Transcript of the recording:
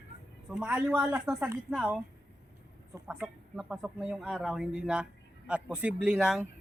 So maaliwalas na sa gitna oh. So pasok na pasok na yung araw, hindi na at posible nang.